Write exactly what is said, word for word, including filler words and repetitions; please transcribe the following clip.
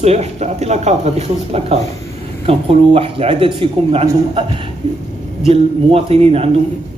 حتى عطي la carte، غادي يخلص ب la carte. كنقولوا واحد العدد فيكم عندهم ديال المواطنين عندهم.